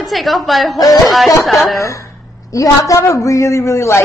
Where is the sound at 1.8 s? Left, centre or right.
Left.